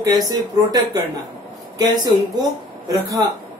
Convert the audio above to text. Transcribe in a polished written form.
कैसे प्रोटेक्ट करना है, कैसे उनको रखा।